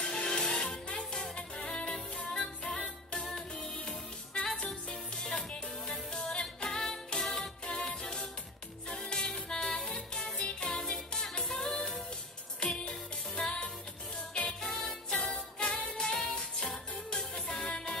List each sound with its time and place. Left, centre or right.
0.0 s music: left
12.6 s music: left